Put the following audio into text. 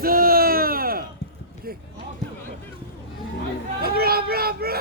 앞으로 앞으로 앞으로.